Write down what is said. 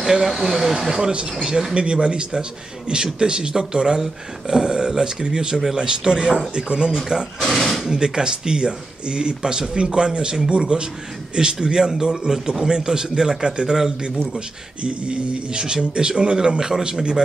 Era uno de los mejores medievalistas y su tesis doctoral la escribió sobre la historia económica de Castilla y pasó 5 años en Burgos estudiando los documentos de la Catedral de Burgos y es uno de los mejores medievalistas.